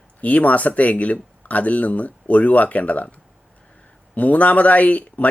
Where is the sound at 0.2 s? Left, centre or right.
Left.